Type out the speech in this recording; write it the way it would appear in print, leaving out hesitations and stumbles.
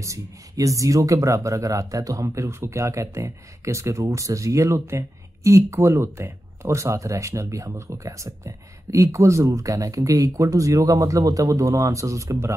ये ज़ीरो के बराबर अगर आता है तो हम फिर उसको क्या कहते हैं कि उसके रूट्स रियल होते हैं, इक्वल होते हैं और साथ रैशनल भी हम उसको कह सकते हैं। इक्वल ज़रूर कहना है क्योंकि equal to zero का मतलब होता है वो दोनों आंसर्स उसके बराबर।